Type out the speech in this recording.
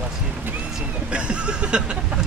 Sin.